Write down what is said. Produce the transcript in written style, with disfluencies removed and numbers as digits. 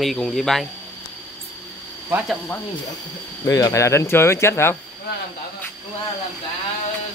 Đi cùng đi bay. Quá chậm quá nguy hiểm. Bây giờ phải là dân chơi mới chết phải không? Làm cả.